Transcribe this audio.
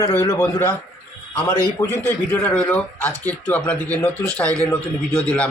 রইলো বন্ধুরা, আমার এই পর্যন্ত এই ভিডিওটা রইলো। আজকে একটু আপনাদেরকে নতুন স্টাইলে নতুন ভিডিও দিলাম।